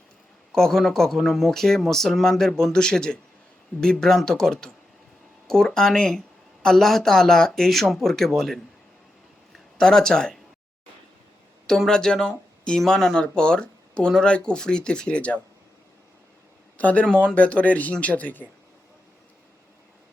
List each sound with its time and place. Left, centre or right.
0.5 s speech: centre
9.7 s speech: centre
11.6 s speech: centre
16.7 s a man's voice: centre